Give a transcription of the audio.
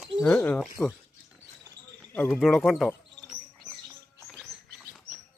ಹತ್ತು ಗುಬ್ಬಿ ನೋಡಕ್ ಹೊಂಟವು.